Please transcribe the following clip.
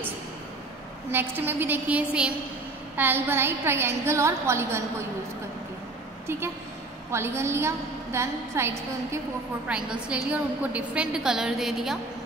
Next में भी देखिए सेम टाइल बनाई ट्रायंगल और पॉलीगन को यूज़ करके, ठीक है। पॉलीगन लिया, then sides पे उनके 4 4 ट्रायंगल्स ले लिया और उनको डिफरेंट कलर दे दिया।